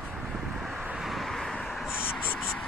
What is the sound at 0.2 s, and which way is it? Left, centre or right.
Vehicle, centre.